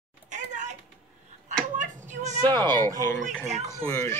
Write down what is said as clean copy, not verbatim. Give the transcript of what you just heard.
And I watched you and So, in conclusion.